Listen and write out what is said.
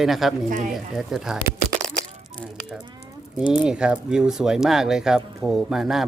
นะครับนี่เดี๋ยวจะถ่าย ครับ นี่ครับวิวสวยมากเลยครับโผล่มาหน้า